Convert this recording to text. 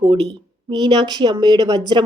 കോടി. മീനാക്ഷി അമ്മയുടെ വജ്രം.